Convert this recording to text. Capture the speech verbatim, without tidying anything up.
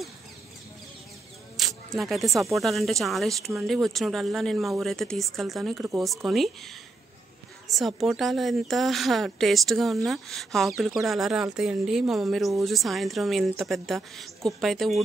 నాకైతే సపోటాలు అంటే చాలా ఇష్టం అండి. వచ్చినప్పుడల్లా నేను మా ఊరైతే తీసుకెళ్తాను ఇక్కడ కోసుకొని. సపోటాలు ఎంత టేస్ట్గా ఉన్నా ఆకులు కూడా అలా రాలుతాయండి. మా మమ్మీ రోజు సాయంత్రం ఎంత పెద్ద కుప్ప అయితే.